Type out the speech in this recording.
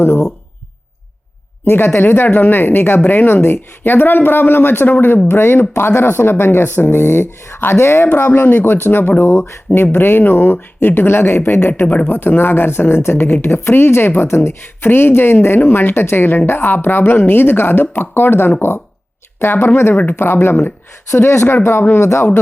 నువ్వు నీకు ఆ తెలివితేటలు ఉన్నాయి, నీకు ఆ బ్రెయిన్ ఉంది. ఎదురాల ప్రాబ్లం వచ్చినప్పుడు నీ బ్రెయిన్ పాదరసంలో పనిచేస్తుంది. అదే ప్రాబ్లం నీకు వచ్చినప్పుడు నీ బ్రెయిన్ ఇటుకలాగా అయిపోయి గట్టి పడిపోతుంది. నాగార్జున అంటే గట్టిగా ఫ్రీజ్ అయిపోతుంది. ఫ్రీజ్ అయిందని మల్ట చేయాలంటే ఆ ప్రాబ్లం నీది కాదు, పక్కోడిది అనుకో. పేపర్ మీద పెట్టి ప్రాబ్లమ్ని సురేష్ గారి ప్రాబ్లం అయితే అవుట్.